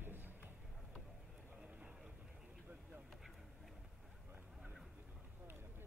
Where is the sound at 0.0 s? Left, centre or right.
Right.